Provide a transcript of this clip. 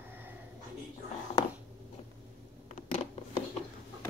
I need your help.